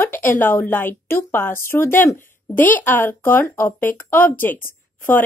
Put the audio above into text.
Allow light to pass through them. They are called opaque objects. For